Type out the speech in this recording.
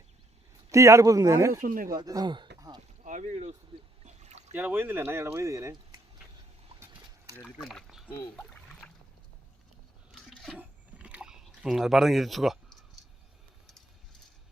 తీ ఆడిపోతుంది అని. వస్తుంది. అవి ఈడ వస్తుంది. ఎడ పోయిందిలేనా, ఎడ పోయింది కానీ. అది పడదు, తెచ్చుకో.